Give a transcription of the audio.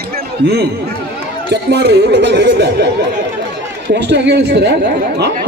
Check ಮಾಡ್ರಿ, YouTube ಅಲ್ಲಿ ಸಿಗುತ್ತೆ. ಅಷ್ಟು ಹಂಗೆ ಹೇಳಿಸ್ತೀರಾ?